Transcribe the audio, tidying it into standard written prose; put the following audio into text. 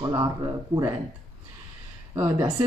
Școlar curent. De asemenea,